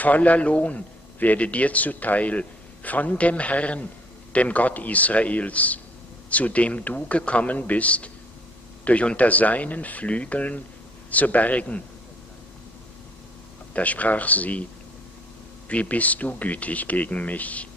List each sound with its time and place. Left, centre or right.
0.0 s a man's voice: left
13.7 s speech: left
15.7 s speech: left